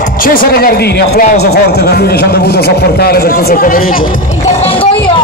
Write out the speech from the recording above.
Cesare Gardini, applauso forte per lui che ci ha dovuto sopportare per tutto il pomeriggio. Intervengo io.